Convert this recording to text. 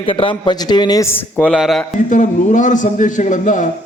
Venkatram, Punch TV news, Kolar. ಈ ಥರ ನೂರಾರು ಸಂದೇಶಗಳನ್ನು.